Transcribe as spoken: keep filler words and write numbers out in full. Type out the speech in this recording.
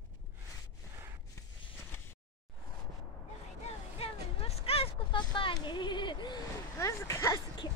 Давай, давай, давай, мы в сказку попали. Мы в сказке.